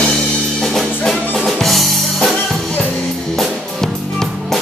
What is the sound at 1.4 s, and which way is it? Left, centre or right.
Drum kit, centre.